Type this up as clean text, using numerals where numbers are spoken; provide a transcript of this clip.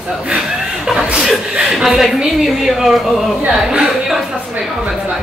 It's like me, me, me, or. Yeah, he always has to make comments about.